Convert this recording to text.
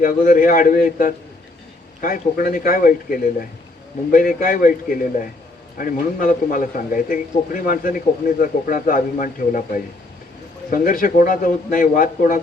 की अगोदर हे आडवे येतात. काय कोकणाने काय वाईट केलेलं आहे, मुंबईने काय वाईट केलेलं आहे? आणि म्हणून मला तुम्हाला सांगायचं की कोकणी माणसाने कोकणाचा अभिमान ठेवला पाहिजे. संघर्ष कोणाचा होत नाही, वाद कोणाचा.